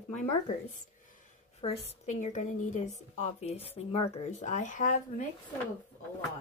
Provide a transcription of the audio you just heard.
My markers. First thing you're going to need is obviously markers. I have a mix of a lot.